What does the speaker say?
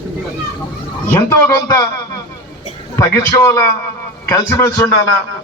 ఎంతో కొంత తగ్గించుకోవాలా, కలిసిమెలిసి ఉండాలా.